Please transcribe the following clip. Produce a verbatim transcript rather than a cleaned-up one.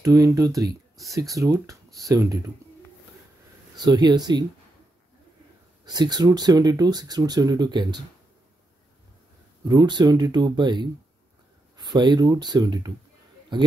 two into three, six root seventy-two. So here see, six root seventy-two, six root seventy-two cancel. Root seventy-two by five root seventy-two. Again.